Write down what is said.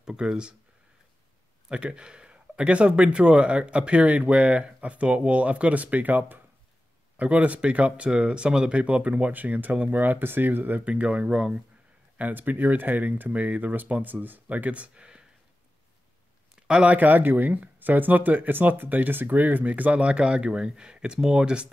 Because, like, I guess I've been through a period where I've thought, well, I've got to speak up. I've got to speak up to some of the people I've been watching and tell them where I perceive that they've been going wrong. And it's been irritating to me, the responses. Like, I like arguing, so it's not that they disagree with me, because I like arguing. It's more just